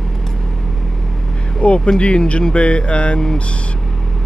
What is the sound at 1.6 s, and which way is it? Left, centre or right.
Speech, left.